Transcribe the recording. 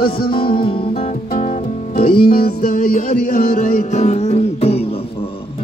O'zim to'yingizda yor yor aytaman bevafo.